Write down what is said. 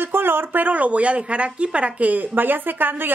El color, pero lo voy a dejar aquí para que vaya secando y